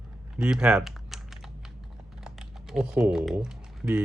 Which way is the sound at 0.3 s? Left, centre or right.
Centre.